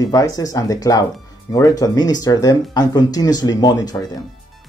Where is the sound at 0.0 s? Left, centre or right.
Centre.